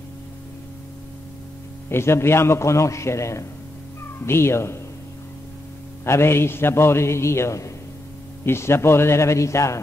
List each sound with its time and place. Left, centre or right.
1.9 s a man's voice: left
6.0 s a man's voice: left